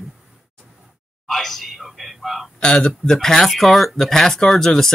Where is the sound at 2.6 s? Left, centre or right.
Centre.